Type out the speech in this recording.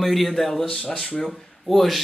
Maioria delas, acho eu. Hoje.